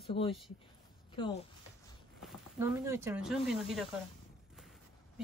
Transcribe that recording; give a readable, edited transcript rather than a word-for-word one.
すごいし、今日、飲みの市の準備の日だから。